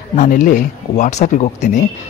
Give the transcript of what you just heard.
ನಾನಿಲ್ಲಿ ವಾಟ್ಸಪ್ಪಿಗೆ ಹೋಗ್ತೀನಿ.